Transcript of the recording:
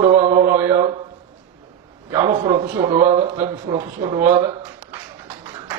Dhawaada walaalayaal, gacmo furan kusoo dhawaada, qalbi furan kusoo dhawaada.